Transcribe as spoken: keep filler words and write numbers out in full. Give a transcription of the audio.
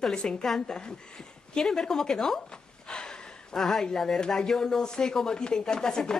Les encanta. ¿Quieren ver cómo quedó? Ay, la verdad, yo no sé cómo a ti te encanta ese.